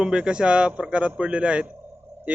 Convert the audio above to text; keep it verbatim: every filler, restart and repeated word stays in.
टोंबे कशा प्रकारात पडलेले आहेत.